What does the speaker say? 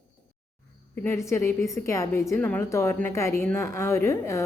പിന്നെ ഒരു ചെറിയ പീസ് ക്യാബേജ് നമ്മൾ തോരനൊക്കെ അരിയുന്ന ആ ഒരു